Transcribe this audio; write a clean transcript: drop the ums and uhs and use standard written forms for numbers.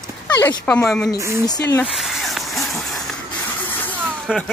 А Лехе, по-моему, не сильно.